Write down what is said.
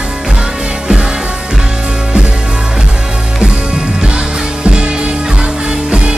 Kochaj Pana,